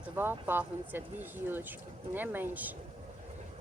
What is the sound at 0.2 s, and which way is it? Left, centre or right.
Speech, centre.